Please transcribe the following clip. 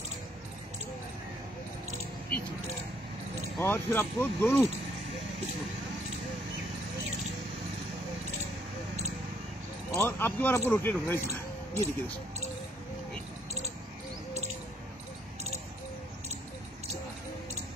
और फिर आपको दोनों और आपके बार आपको रोटेट होना है इस प्रकार। ये देखिए दोस्तों।